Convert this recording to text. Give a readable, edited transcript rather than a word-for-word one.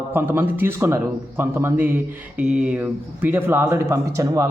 కొంతమంది తీసుకున్నారు, కొంతమంది ఈ పీడిఎఫ్లో ఆల్రెడీ పంపించాను.